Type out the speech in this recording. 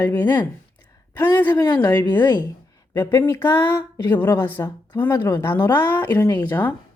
넓이는 평행사변형 넓이의 몇 배입니까? 이렇게 물어봤어. 그럼 한마디로 나눠라 이런 얘기죠.